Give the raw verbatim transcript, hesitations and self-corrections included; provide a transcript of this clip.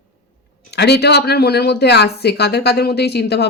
আর এটাও আপনার মনের মধ্যে আসছে, কাদের কাদের মধ্যে এই চিন্তা ভাবনা।